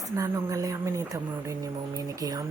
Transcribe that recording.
நான் உங்கள் யாமினி தமிழுடைய நிமோம். இன்னைக்கு.